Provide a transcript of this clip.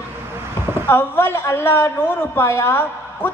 अव्वल अल्लाह नूर उपाया।